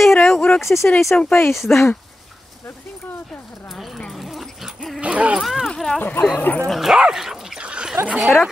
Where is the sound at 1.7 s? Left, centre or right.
Left.